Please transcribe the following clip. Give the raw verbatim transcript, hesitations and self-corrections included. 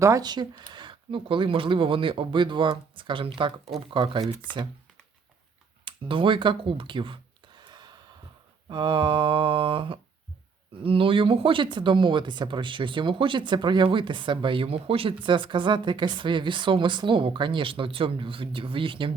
Удачі, ну, коли, можливо, вони обидва, скажімо так, обкакаються. Двойка кубків. А, ну, йому хочеться домовитися про щось, йому хочеться проявити себе, йому хочеться сказати якесь своє вісоме слово, звісно, в цьому в, в їхньому.